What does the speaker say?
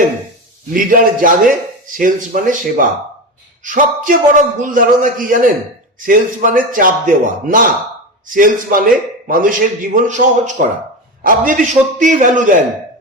Leader জানে sales মানে সেবা। সবচেয়ে বড় ভুল ধারণা কি জানেন? সেলস মানে চাপ দেওয়া। না, সেলস মানে মানুষের জীবন সহজ করা। আপনি যদি সত্যিই ভ্যালু দেন।